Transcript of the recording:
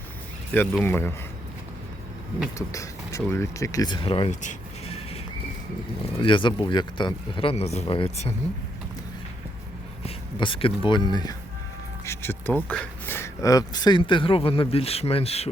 Я думаю, ну, тут чоловіки якісь грають. Я забув, як та гра називається. Ну, баскетбольний щиток. Все інтегровано більш-менш.